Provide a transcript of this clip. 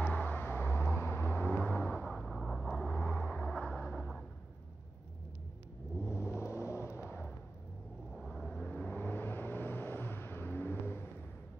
(no speech)